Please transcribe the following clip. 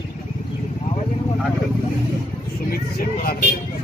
Sumit Shekhar.